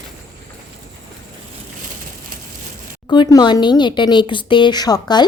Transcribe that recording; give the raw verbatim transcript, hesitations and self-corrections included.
Good morning, এটা next day সকাল।